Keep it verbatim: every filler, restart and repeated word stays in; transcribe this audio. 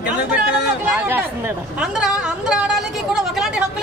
అందరూ అందరూ ఆడాలకి కూడా ఒకలాంటి హక్కులు.